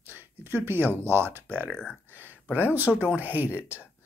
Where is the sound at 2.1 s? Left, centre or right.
Right.